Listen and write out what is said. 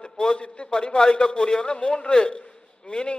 போஷித்து பரிபாலிக்கக்கூடியவன். மூன்று மீனிங்.